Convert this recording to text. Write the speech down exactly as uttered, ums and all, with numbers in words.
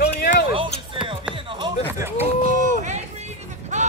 Tony Allen. Holding cell. He in the holding cell.